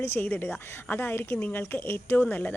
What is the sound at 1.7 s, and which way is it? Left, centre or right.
Speech, left.